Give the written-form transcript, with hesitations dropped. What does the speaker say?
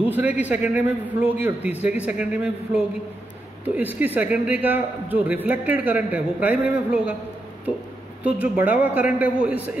दूसरे की सेकेंडरी में भी फ्लो होगी और तीसरे की सेकेंडरी में भी फ्लो होगी। तो इसकी सेकेंडरी का जो रिफ्लेक्टेड करंट है वो प्राइमरी में फ्लो होगा। तो जो बढ़ा हुआ करंट है वो इस